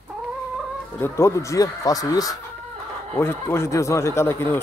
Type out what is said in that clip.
Entendeu? Todo dia faço isso. Hoje Deus deu uma ajeitada aqui no